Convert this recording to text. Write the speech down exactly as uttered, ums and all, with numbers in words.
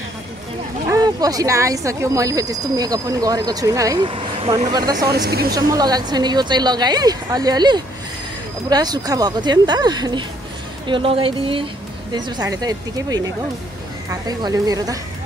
पसिना आइसक्यो। मैले फेरि त्यस्तो मेकअप पनि गरेको छुइनँ है, भन्नुपर्दा सनस्क्रिनसम्म लगाएको छैन। यो चाहिँ लगाएँ अलिअलि, पुरा सुक्खा भएको थियो नि त, अनि यो लगाइदिएँ। त्यस पछाडि त यत्तिकै पो हिँडेको, हातै गल्यो मेरो त।